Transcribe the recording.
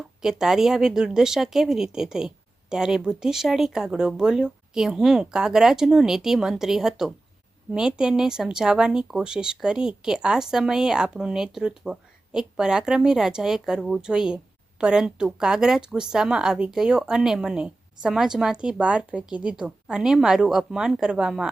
કે તારી આવી દુર્દશા કેવી રીતે થઈ? ત્યારે બુદ્ધિશાળી કાગડો બોલ્યો કે હું કાગરાજનો નીતિમંત્રી હતો. મેં તેને સમજાવવાની કોશિશ કરી કે આ સમયે આપણું નેતૃત્વ એક પરાક્રમી રાજાએ કરવું જોઈએ, પરંતુ કાગરાજ ગુસ્સામાં આવી ગયો અને મને સમાજમાંથી બહાર ફેંકી દીધો અને મારું અપમાન કરવામાં.